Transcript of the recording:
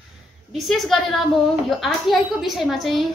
विशेष गरेर म यो आरटिआईको विषयमा चाहिँ।